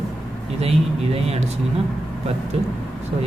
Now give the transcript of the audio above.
இதையும் இதையும் அடிச்சிங்கன்னா 10. ஸோ.